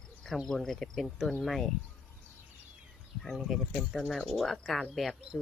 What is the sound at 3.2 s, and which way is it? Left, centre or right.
Speech, centre.